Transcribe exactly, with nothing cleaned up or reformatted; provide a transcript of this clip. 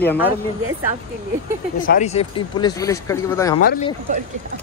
हमारे लिए? यस, आपके लिए। ये सारी सेफ्टी पुलिस वुलिस खड़ी बताएं हमारे लिए। और क्या।